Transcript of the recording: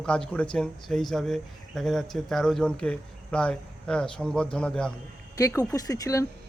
কাজ করেছেন, সেই হিসাবে দেখা যাচ্ছে 13 জনকে প্রায় সংবর্ধনা দেওয়া হলো। কে কে উপস্থিত ছিলেন?